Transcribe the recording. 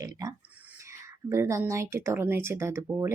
അപ്പോൾ ഇത് നന്നായിട്ട് തുറന്ന് വെച്ചത് അതുപോലെ.